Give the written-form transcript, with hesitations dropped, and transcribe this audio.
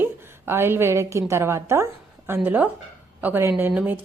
Oil వేడెక్కిన తర్వాత అందులో ఒక 2 ఎండుమిర్చి.